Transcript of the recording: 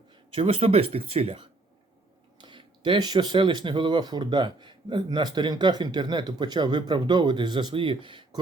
чи в особистих цілях? Те, що селищний голова Фурда на сторінках інтернету почав виправдовуватись за свої